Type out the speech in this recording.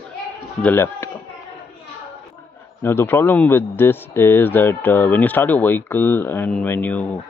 the left. Now the problem with this is that when you start your vehicle and when you